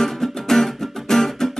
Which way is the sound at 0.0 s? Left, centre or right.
Centre.